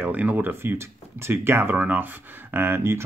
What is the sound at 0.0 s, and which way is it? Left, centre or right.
Speech, right.